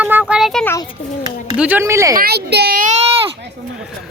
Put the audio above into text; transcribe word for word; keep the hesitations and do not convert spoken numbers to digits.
মা করেছে না আইসক্রিম। দুজন মিলে। মাইক দে।